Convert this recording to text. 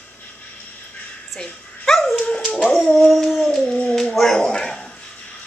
Say.